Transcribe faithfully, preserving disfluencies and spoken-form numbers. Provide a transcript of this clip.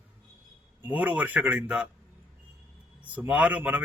ಮೂರು ವರ್ಷಗಳಿಂದ ಸುಮಾರು ಮನವಿ.